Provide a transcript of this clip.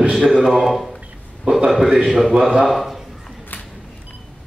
पिछले दिनों उत्तर प्रदेश में हुआ था।